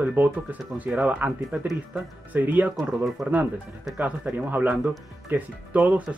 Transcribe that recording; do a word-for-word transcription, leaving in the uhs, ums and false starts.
Del voto que se consideraba antipetrista se iría con Rodolfo Hernández. En este caso estaríamos hablando que si todo se